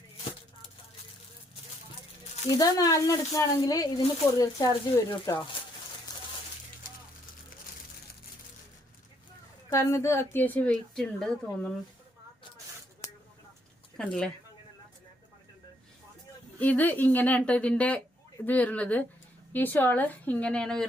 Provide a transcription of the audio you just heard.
ഇതാ നാലിനെടുക്കുകയാണെങ്കിൽ ഇതിന് courier charge വരും കേട്ടോ. കാരണം ഇത് അത്യാവശ്യം വെയിറ്റ് ഉണ്ട് തോന്നുന്നു. കണ്ടില്ലേ? ഇത് ഇങ്ങനെ കേട്ടോ ഇതിന്റെ ഇത് വരുന്നത്. ഈ ഷോള് ഇങ്ങനെയാണ്.